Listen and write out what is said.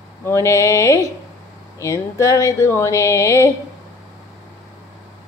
മോനെ, എന്താണിത് മോനെ?